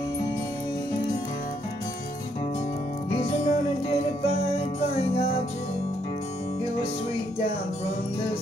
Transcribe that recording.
He's an unidentified flying object. He will sweep down from the